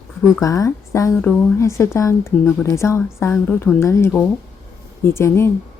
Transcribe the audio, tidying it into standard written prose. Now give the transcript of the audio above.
부부가 쌍으로 헬스장 등록을 해서 쌍으로 돈 날리고 이제는.